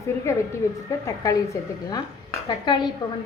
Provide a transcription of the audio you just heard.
சிறுக வெட்டி வச்சுருக்க தக்காளியை சேர்த்துக்கலாம். தக்காளி இப்போ வந்து